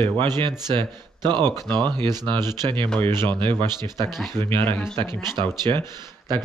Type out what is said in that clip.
W łazience to okno jest na życzenie mojej żony, właśnie w takich wymiarach i w takim kształcie. Tak.